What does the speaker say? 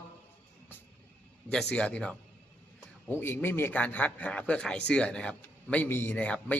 อย่าเชื่อพี่น้อง อุ๋งอิ๋งไม่มีการทักหาเพื่อขายเสื้อนะครับ ไม่มีนะครับไม่